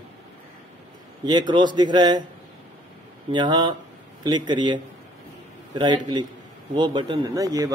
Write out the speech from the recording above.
ये क्रॉस दिख रहा है, यहाँ क्लिक करिए, राइट क्लिक, वो बटन है ना ये।